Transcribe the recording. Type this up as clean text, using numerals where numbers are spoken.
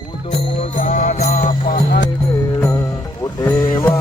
उदो झाला पहाट वेळ. देवा.